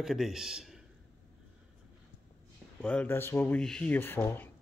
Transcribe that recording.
Look at this. Well, that's what we're here for.